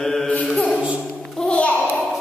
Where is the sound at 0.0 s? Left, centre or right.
Centre.